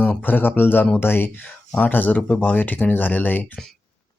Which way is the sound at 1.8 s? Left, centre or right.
Left.